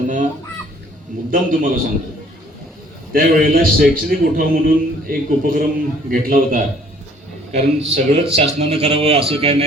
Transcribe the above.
मुद्दाम तुम्हाला सांगतो, त्यावेळेला शैक्षणिक उठाव म्हणून एक उपक्रम घेतला होता, कारण सगळंच शासनानं करावं असं काय नाही.